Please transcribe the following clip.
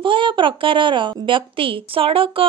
ଉଭୟ ପ୍ରକାରର ବ୍ୟକ୍ତି ସଡ଼କ।